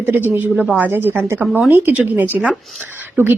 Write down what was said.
ভেতরে জিনিসগুলো পাওয়া যায়, যেখান থেকে আমরা অনেক কিছু কিনেছিলাম। টুকি।